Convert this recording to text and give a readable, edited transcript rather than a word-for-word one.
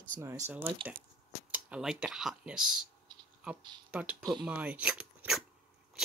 It's nice. I like that. I like that hotness. I'm about to put my.